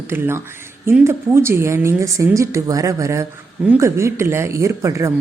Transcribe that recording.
கொடுத்துடலாம். இந்த பூஜையை நீங்கள் செஞ்சுட்டு வர வர உங்கள் வீட்டில் ஏற்படுற